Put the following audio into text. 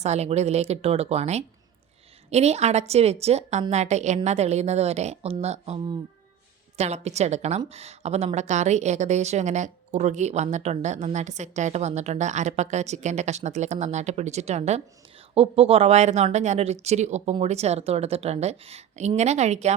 മസാലയും കൂടി ഇതിലേക്ക് ഇട്ട് കൊടുക്കുവാണേ. ഇനി അടച്ച് വെച്ച് നന്നായിട്ട് എണ്ണ തെളിയുന്നത് വരെ ഒന്ന് തിളപ്പിച്ചെടുക്കണം. അപ്പോൾ നമ്മുടെ കറി ഏകദേശം ഇങ്ങനെ കുറുകി വന്നിട്ടുണ്ട്, നന്നായിട്ട് സെറ്റായിട്ട് വന്നിട്ടുണ്ട്. അരപ്പൊക്കെ ചിക്കന്റെ കഷ്ണത്തിലേക്ക് നന്നായിട്ട് പിടിച്ചിട്ടുണ്ട്. ഉപ്പ് കുറവായിരുന്നതുകൊണ്ട് ഞാനൊരു ഇച്ചിരി ഉപ്പും കൂടി ചേർത്ത് കൊടുത്തിട്ടുണ്ട്. ഇങ്ങനെ കഴിക്കാം.